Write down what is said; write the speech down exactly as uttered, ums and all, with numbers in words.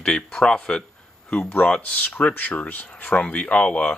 A prophet who brought scriptures from the Allah.